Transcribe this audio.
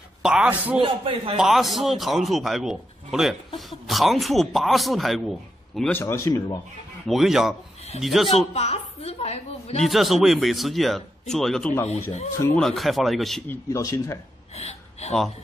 拔丝糖醋排骨，不对，糖醋拔丝排骨，我们应该想个新名吧。我跟你讲，你这是拔丝排骨，你这是为美食界做了一个重大贡献，成功的开发了一道新菜，啊。